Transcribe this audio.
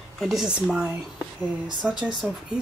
And this is my sachet of.